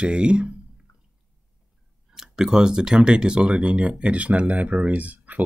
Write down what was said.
J, because the template is already in your additional libraries.